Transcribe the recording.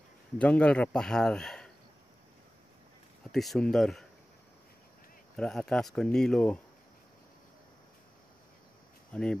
जङ्गल र पहाड अति सुन्दर र आकाशको निलो अनि।